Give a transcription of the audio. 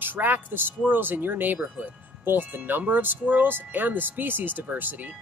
Track the squirrels in your neighborhood, both the number of squirrels and the species diversity.